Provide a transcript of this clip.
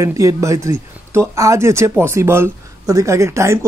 28 by 3. તો આ જે છે પોસિબલ નથી, કારણ કે ટાઈમ.